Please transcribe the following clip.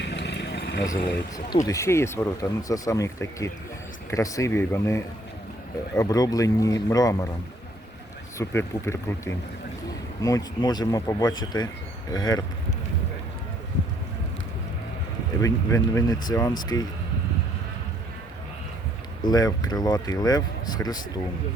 Називається. Тут ще є ворота, ну це саме їх такі красиві, вони оброблені мрамором. Супер-пупер крутим. Можемо побачити герб. Венеціанський лев, крилатий лев з хрестом.